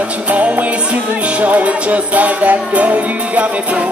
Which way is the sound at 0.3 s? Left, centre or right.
Right.